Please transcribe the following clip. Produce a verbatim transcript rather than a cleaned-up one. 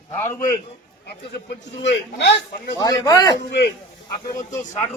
दहा रुपये, अकराशे पंचवीस रुपये, पन्नास रुपये, पंचावन्न रुपये, अकरा पंचावन्न, साठ.